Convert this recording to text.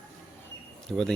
இப்போ.